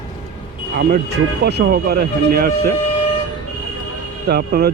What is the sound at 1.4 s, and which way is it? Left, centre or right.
A man's voice, right.